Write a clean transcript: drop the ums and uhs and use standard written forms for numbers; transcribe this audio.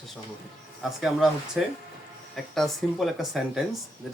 আজকে আমরা হচ্ছে একটা সিম্পল একটা সেন্টেন্স।